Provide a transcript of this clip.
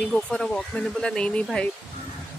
Go for a walk. मैंने बोला नहीं नहीं भाई।